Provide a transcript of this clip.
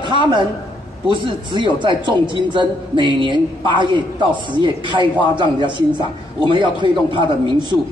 他们不是只有在种金针，每年8月到10月开花让人家欣赏，我们要推动他的民宿。